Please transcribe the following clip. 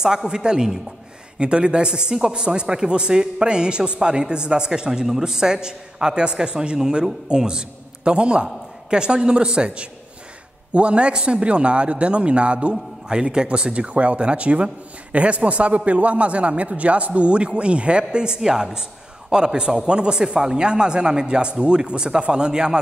Saco vitelínico. Então ele dá essas 5 opções para que você preencha os parênteses das questões de número 7 até as questões de número 11. Então vamos lá. Questão de número 7. O anexo embrionário denominado, aí ele quer que você diga qual é a alternativa, é responsável pelo armazenamento de ácido úrico em répteis e aves. Ora, pessoal, quando você fala em armazenamento de ácido úrico, você está falando em